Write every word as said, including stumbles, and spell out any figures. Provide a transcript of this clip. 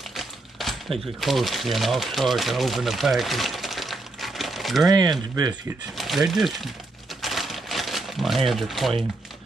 Take the clothespin off so I can open the package. Grands biscuits. They're just, my hands are clean.